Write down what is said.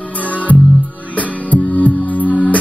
(no speech)